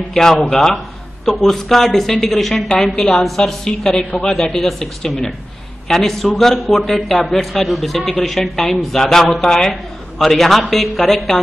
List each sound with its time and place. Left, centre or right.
0.1 s a woman's voice: centre